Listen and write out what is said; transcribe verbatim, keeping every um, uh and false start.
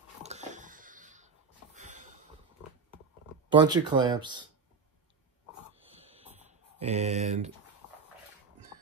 Bunch of clamps and